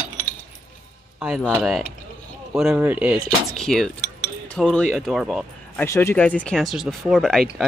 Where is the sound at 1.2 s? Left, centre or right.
Centre.